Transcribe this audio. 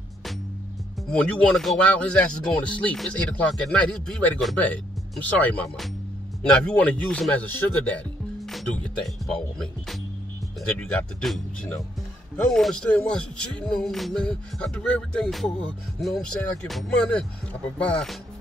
When you want to go out, his ass is going to sleep. It's 8 o'clock at night. He's ready to go to bed. I'm sorry, mama. Now, if you want to use him as a sugar daddy, do your thing, by all means. And then you got the dudes, you know. I don't understand why she's cheating on me, man. I do everything for her. You know what I'm saying? I give her money. I provide.